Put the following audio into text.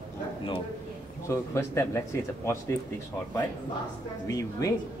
No. So first step, let's say it's a positive Dix-Hallpike. We wait.